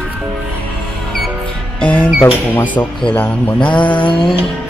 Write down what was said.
And bago pumasok, kailangan mo ng